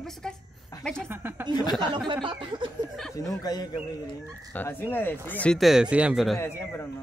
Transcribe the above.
Su casa. Y nunca lo fue, papá. Si nunca dije que fui gringo. Así me decían. Sí te decían, pero... Sí me decían, pero no.